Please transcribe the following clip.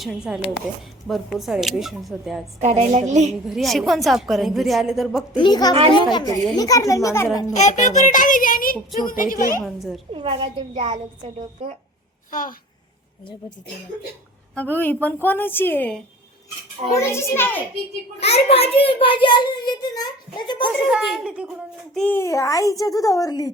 Patients आले होते, भरपूर सारे पेशंट्स होते आज. काढायला लागले. मी घरी आले. शिकून साफ करेन. आणि घरी आले तर बघते की नवीनच काहीतरी. यांनी कुठून मांजर आणलं होतं काय माहिती. खूप छोटे आहे ते मांजर. बघा तुमच्या आलोकचं डोकं. हा. अगं, ही पण कोणाची आहे? कोणाचीच नाही. अरे, भाजी भाजी आलू येते ना, त्याच्या कशी काय आणली तिकडून? ती आईच्या दुधावरली.